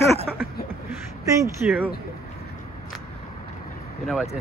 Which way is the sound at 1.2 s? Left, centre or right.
Centre.